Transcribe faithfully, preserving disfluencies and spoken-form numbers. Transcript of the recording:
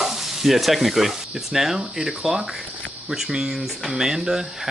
Yeah, technically. It's now eight o'clock, which means Amanda